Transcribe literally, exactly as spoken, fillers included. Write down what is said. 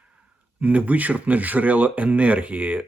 Невичерпне джерело енергії.